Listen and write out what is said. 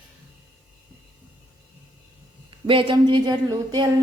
2 ચમચી જેટલું તેલ.